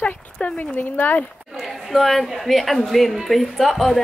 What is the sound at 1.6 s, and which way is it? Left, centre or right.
Speech, centre.